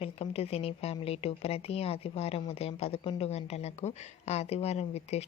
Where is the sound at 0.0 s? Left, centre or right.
Left.